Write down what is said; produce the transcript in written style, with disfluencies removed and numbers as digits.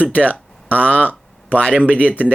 ആ പാരമ്പര്യത്തിന്റെ.